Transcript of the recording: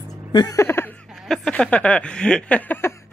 That joke is past.